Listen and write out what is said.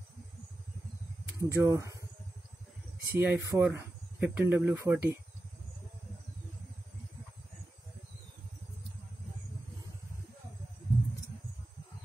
जो CI4 15W40।